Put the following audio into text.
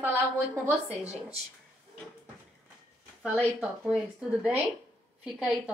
Falar um oi com vocês, gente. Fala aí, Tó, com eles, tudo bem? Fica aí, Tó.